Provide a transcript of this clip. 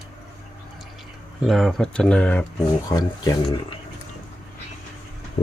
ลาวพัฒนาปู่ขอนแก่น